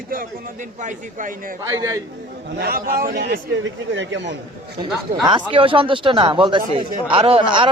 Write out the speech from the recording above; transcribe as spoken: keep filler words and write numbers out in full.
কোনোদিন পাইছি, পাই নাই। পাই নাই। আজকেও সন্তুষ্ট না বলতেছি, আরো আরো।